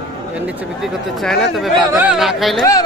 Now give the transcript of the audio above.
এর নিচে বিক্রি করতে চায় না, তবে বাজারে না খাইলে।